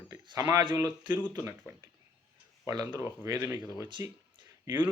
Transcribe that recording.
సమాజంలో తిరుగుతున్నటువంటి వాళ్ళందరూ ఒక వేదిక మీద వచ్చి.